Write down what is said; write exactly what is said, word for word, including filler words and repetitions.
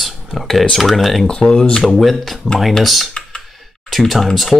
Okay, so we're gonna enclose the width minus two times hole.